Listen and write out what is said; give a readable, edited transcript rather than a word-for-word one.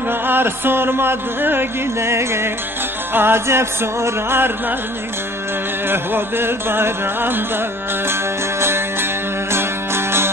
Sormadı yine, acep sorarlar mı o bir bayramda.